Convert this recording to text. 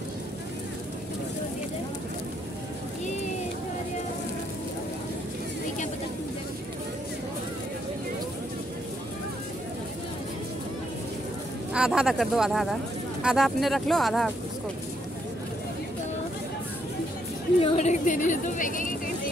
आधा आधा कर दो, आधा आधा, आधा अपने रख लो, आधा उसको। तो फेंकेंगे।